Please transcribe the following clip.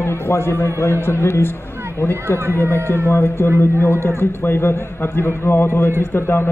On est troisième avec Brianson Venus. On est quatrième actuellement avec le numéro 4 Wave. Un petit peu plus loin, on retrouve Crystal Down.